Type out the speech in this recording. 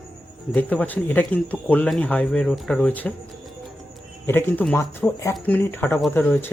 দেখতে পাচ্ছেন এটা কিন্তু কল্যাণী হাইওয়ে রোডটা রয়েছে। এটা কিন্তু মাত্র 1 মিনিট হাঁটা পথে রয়েছে।